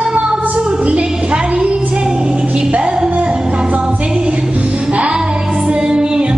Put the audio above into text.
Toutes les qualités qui peuvent me contenter avec ce mignon.